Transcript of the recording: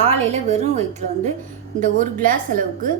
காலையில் வெறும் வயிற்றுல வந்து இந்த ஒரு கிளாஸ் அளவுக்கு.